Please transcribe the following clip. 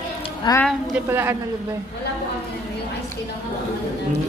Ah, hindi pala ano libre. Wala po kami, yung ice cream lang.